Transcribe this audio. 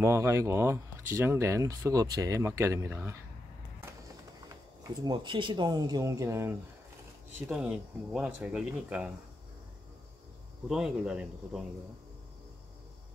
모아가지고 지정된 수거업체에 맡겨야 됩니다. 요즘 뭐 키시동 경운기는 시동이 워낙 잘 걸리니까 구동이 걸려야 됩니다. 구동이.